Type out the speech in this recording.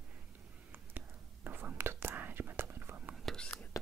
Não foi muito tarde, mas também não foi muito cedo.